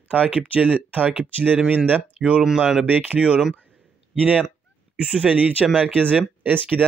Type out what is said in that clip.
Takipçilerimin de yorumlarını bekliyorum. Yine Yusufeli ilçe merkezi eskiden.